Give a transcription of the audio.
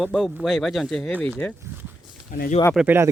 બહુ ભાઈ વજન છે, હેવી છે. અને જો આપણે પહેલાં.